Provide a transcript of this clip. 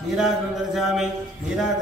నీరాజనం దర్శయామి.